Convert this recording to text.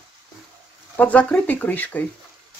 Под закрытой крышкой.